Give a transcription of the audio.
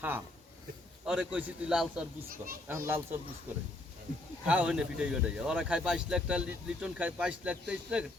হ্যাঁ, ওরে কইছি তুই লাল চর বুঝ কর, এখন লাল চর বুঝ করে খা হয় না পিটাই বেটাই। ওরা খায় 22 লাখ টাকা, লিটন খায় 22 লাখ 23 লাখ।